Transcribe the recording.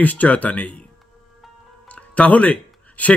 নিশ্চয়তা নেই। তাহলে।